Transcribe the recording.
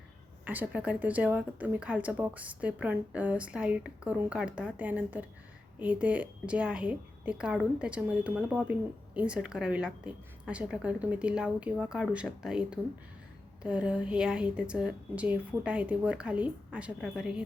अशा प्रकारे ते जेव्हा तुम्ही खालचा बॉक्स ते फ्रंट स्लाईड करून काढता, त्यानंतर हे ते जे आहे ते काढून त्याच्यामध्ये तुम्हाला बॉबिन इन्सर्ट करावी लागते. अशा प्रकारे तुम्ही ती लावू किंवा काढू शकता इथून. तर हे आहे त्याचं जे फूट आहे ते वर खाली अशा प्रकारे घेत.